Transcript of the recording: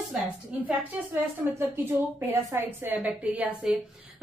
Waste, infectious waste मतलब कि जो पैरासाइट्स है, बैक्टीरिया से।